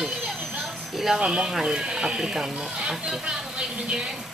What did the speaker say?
Y la vamos a ir aplicando aquí.